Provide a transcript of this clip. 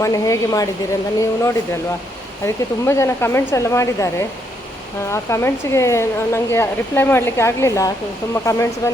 ಮನೆ ಹೇಗೆ ಮಾಡಿದ್ದೀರಿ ಅಂತ ನೀವು ನೋಡಿದ್ರಲ್ವ? ಅದಕ್ಕೆ ತುಂಬ ಜನ ಕಮೆಂಟ್ಸ್ ಎಲ್ಲ ಮಾಡಿದ್ದಾರೆ. ಆ ಕಮೆಂಟ್ಸಿಗೆ ನನಗೆ ರಿಪ್ಲೈ ಮಾಡಲಿಕ್ಕೆ ಆಗಲಿಲ್ಲ, ತುಂಬ ಕಮೆಂಟ್ಸ್.